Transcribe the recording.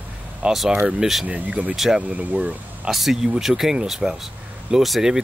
Also, I heard missionary, you're going to be traveling the world. I see you with your kingdom spouse. Lord said everything.